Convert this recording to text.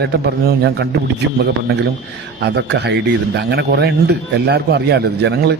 ലാലേട്ടൻ പറഞ്ഞു ഞാൻ കണ്ടുപിടിക്കും എന്നൊക്കെ പറഞ്ഞെങ്കിലും അതൊക്കെ ഹൈഡ് ചെയ്തിട്ടുണ്ട്. അങ്ങനെ കുറേ ഉണ്ട്, എല്ലാവർക്കും അറിയാമല്ലോ. ജനങ്ങൾ.